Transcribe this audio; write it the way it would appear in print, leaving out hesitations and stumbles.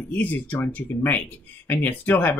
The easiest joints you can make, and yet still have